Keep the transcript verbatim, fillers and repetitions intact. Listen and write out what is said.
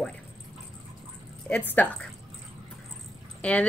It's stuck. And